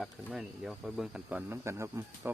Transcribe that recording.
ตักขึ้นมานี่ เดี๋ยวค่อยเบิ่งขั้นตอนนำกันครับ ต่อ